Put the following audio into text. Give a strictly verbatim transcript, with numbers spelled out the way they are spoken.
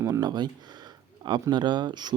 এমন না ভাই। আপনারা।